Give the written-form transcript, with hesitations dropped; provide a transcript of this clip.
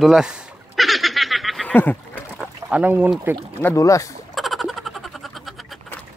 Dulas. Anong muntik? Nadulas.